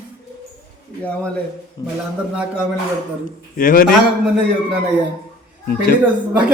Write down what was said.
ఇక మళ్ళీ మళ్ళీ అందరు నాకు కామెంట్లు పెడతారు. ఏమని? తాగక ముందే చెప్తున్నాను అయ్యా, పెళ్లి రోజు.